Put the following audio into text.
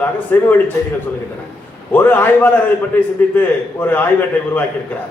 செவிவழி செய்திகள் சொல்லுகின்றன. ஒரு ஆய்வாளர் அதை பற்றி சிந்தித்து ஒரு ஆய்வேட்டை உருவாக்கியிருக்கிறார்.